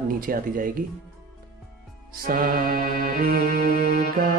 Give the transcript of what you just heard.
नीचे आती जाएगी। सा रे गा।